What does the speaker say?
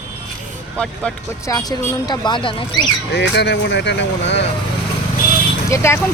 পটপট করছে। আঁচের উনুনটা বাঁধা নাকি? এটা নেবো না, এটা নেবো না। যেটা এখন।